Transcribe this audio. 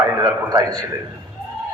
বাহিনীরা কোথায় ছিলেন?